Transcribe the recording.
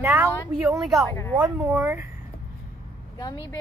Now we only got one more. Gummy bear.